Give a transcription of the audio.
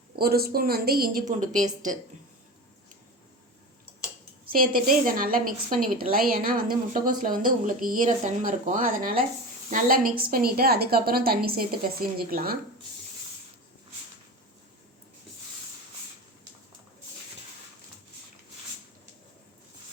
ஒரு ஸ்பூன் வந்து இஞ்சி பூண்டு பேஸ்ட்டு சேர்த்துட்டு இதை நல்லா மிக்ஸ் பண்ணி விட்டுடலாம். ஏன்னா வந்து முட்டைக்கோஸில் வந்து உங்களுக்கு ஈரத்தன்மை இருக்கும். அதனால் நல்லா மிக்ஸ் பண்ணிவிட்டு அதுக்கப்புறம் தண்ணி சேர்த்து பிசைஞ்சிக்கலாம்.